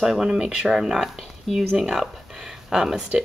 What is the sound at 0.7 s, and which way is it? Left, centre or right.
Speech, centre.